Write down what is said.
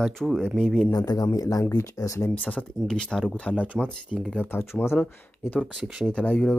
Maybe እናንተ ጋር language ስለሚሳሳት English ታደርጉታላችሁ ማለት setting ገብታችሁ ማለት ነው። Network section የተለያዩ።